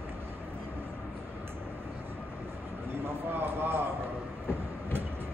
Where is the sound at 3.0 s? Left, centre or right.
Right.